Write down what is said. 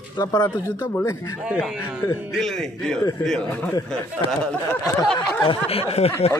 800 juta boleh. Deal nih, deal, deal.